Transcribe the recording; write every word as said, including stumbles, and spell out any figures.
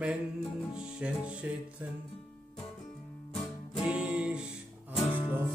Menschen schätzen, ich Arschloch.